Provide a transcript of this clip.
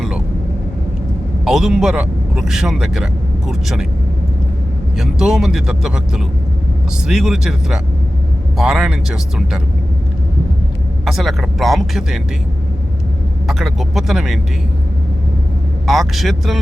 ఔదుంబర వృక్షం దగ్గర కూర్చొని ఎంతోమంది దత్తభక్తులు శ్రీ గురు చరిత్ర పారాయణం చేస్తుంటారు. అసలు అక్కడ ప్రాముఖ్యత ఏంటి, అక్కడ గొప్పతనం ఏంటి, ఆ క్షేత్రంలో?